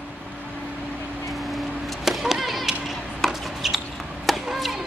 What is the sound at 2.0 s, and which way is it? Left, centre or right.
Chop, centre.